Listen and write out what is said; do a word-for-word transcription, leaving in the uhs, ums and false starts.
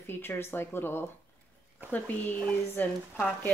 Features like little clippies and pockets.